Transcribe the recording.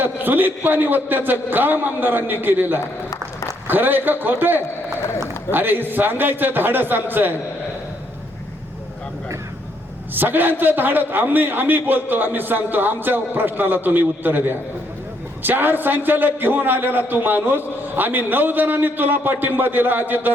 चुलीत पाणी ओतण्याचं काम आमदारांनी केलेलं आहे. खरं आहे का खोटं आहे? अरे, हे सांगायचं धाडस आमचं आहे, सगळ्यांचं धाडस. आम्ही बोलतो, आम्ही सांगतो, आमच्या प्रश्नाला तुम्ही उत्तर द्या. चार संचालक घेऊन आलेला तू माणूस, आम्ही 9 जणांनी तुला पाठिंबा दिला. अजित.